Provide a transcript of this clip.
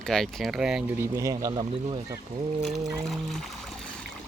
กายแข็งแรงอยู่ดีมีแห้งร่ำๆรวยๆครับผม